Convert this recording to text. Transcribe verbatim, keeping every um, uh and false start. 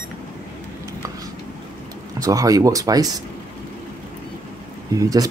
So how it works wise, if you just